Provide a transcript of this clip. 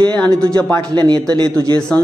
आनी तुज्या फाटल्यान येतले तुजे.